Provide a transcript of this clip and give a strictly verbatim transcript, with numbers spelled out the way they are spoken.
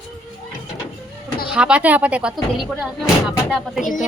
হাঁপাতে হাঁপাতে কত দেরি করে আসলাম, হাঁপাতে হাঁপাতে যেতে।